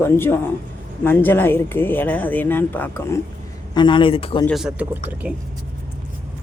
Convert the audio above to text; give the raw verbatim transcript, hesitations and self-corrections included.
கொஞ்சம் மஞ்சளாக இருக்குது இலை, அது என்னன்னு பார்க்கணும். அதனால் இதுக்கு கொஞ்சம் சத்து கொடுத்துருக்கேன்.